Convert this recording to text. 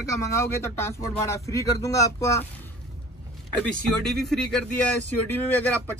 का मंगाओगे तो ट्रांसपोर्ट भाड़ा फ्री कर दूंगा आपको। अभी सीओडी भी फ्री कर दिया है। सीओडी में भी अगर आप